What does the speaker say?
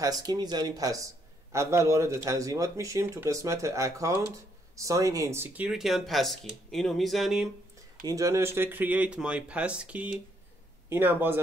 Passkey می‌زنیم. پس اول وارد تنظیمات می‌شیم، تو قسمت account، sign in، security and passkey، اینو می‌زنیم. اینجا نوشته create my passkey، اینم بازم.